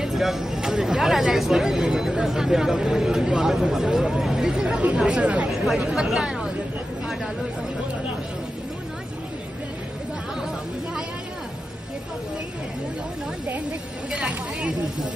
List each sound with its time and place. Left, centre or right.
0.0 s speech: centre
5.5 s speech: centre
14.1 s speech: centre